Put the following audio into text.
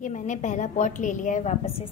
ये मैंने पहला पॉट ले लिया है वापस से।